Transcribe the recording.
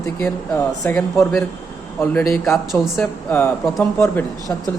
Second পর্বের already কাজ চলছে। প্রথম পর্বের 47।